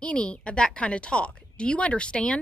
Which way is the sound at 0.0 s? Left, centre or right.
Centre.